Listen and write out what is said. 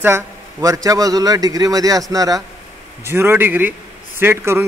वरच्या बाजूला डिग्रीमध्ये असणारा 0 डिग्री सेट करून.